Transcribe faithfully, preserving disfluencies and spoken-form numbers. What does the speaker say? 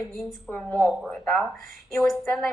Українською мовою. Да? І ось це.